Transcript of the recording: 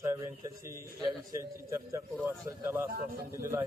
साहेब यांच्याशी या विषयाची चर्चा करू असं त्याला आश्वासन दिलेलं आहे.